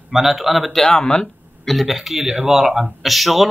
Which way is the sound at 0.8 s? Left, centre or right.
Centre.